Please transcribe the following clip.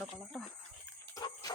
കൊള്ളാം കേട്ടോ.